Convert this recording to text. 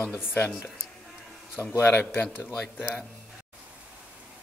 On the fender. So I'm glad I bent it like that.